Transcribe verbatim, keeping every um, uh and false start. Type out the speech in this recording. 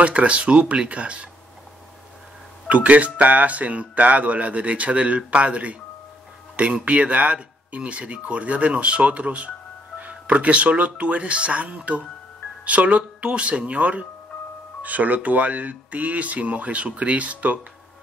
Nuestras súplicas. Tú que estás sentado a la derecha del Padre, ten piedad y misericordia de nosotros, porque solo tú eres santo, solo tú, Señor, solo tú, Altísimo Jesucristo.